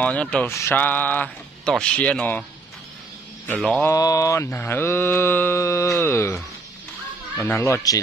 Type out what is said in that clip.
Nyob rau sab toj siab no los los nag, los nag loj tsis.